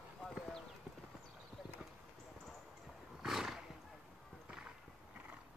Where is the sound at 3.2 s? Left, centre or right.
Centre.